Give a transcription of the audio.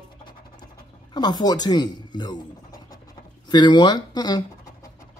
How about 14? No. 51? Mm-mm.